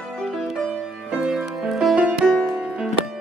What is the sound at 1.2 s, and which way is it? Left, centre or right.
Music, centre.